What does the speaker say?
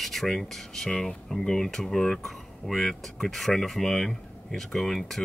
Strength. So I'm going to work with a good friend of mine. He's going to